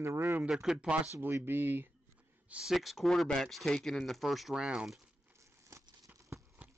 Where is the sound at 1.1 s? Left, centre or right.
Right.